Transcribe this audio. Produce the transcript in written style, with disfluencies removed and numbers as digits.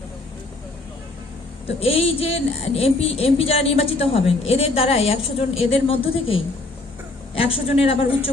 তো এই যে এমপি যারা নির্বাচিত হবেন, এদের দ্বারাই 100 জন, এদের মধ্য থেকেই 100 জনের আবার উচ্চ।